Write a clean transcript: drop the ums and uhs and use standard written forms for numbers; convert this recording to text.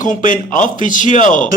คงเป็น Official